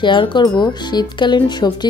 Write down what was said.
Share করব শীতকালীন সবজি।